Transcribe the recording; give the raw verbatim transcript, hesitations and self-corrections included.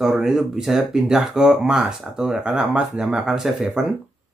Turun itu bisa pindah ke emas, atau karena emas dinamakan safe haven.